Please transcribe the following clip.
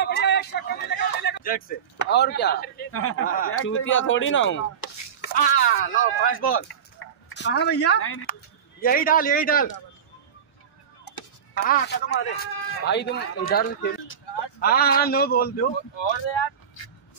Jack से। और क्या चूतिया थोड़ी ना हूँ। हाँ लाओ 5 बॉल। कहाँ भैया? यही डाल, यही डाल। हाँ खत्म आ। भाई तुम इधर खेल। हाँ हाँ नो बोल दो। और यार।